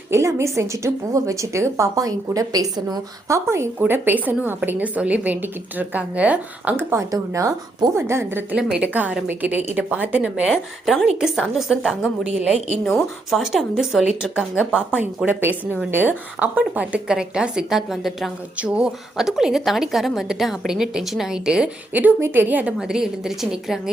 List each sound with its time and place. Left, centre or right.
0.1 s a woman's voice: right
2.0 s speech: right
3.2 s a woman's voice: right
3.8 s a woman's voice: right
6.9 s a woman's voice: right
7.9 s a woman's voice: right
10.4 s a woman's voice: centre
15.3 s a woman's voice: right; by 18.3 s centre
18.5 s a woman's voice: centre
19.1 s a woman's voice: centre
22.2 s a woman's voice: right
22.8 s a woman's voice: centre